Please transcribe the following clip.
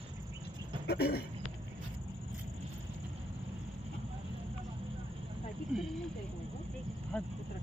काय तिथपर्यंत न्यायचं आहे का?